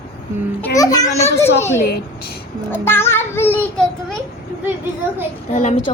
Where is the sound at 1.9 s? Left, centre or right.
Left.